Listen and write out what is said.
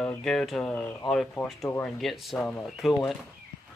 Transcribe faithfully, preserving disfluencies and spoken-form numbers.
Go to auto parts store and get some uh, coolant.